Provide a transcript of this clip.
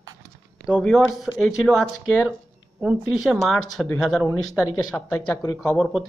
তো ভিউয়ার্স, এই ছিল আজকের 29শে মার্চ 2019 তারিখে সাপ্তাহিক চাকরির খবর।